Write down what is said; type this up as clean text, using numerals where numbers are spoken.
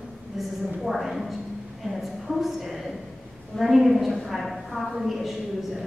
This is important, and it's posted, well, then you get into private property issues and